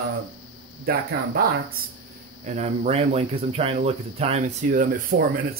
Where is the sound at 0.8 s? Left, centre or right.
Right.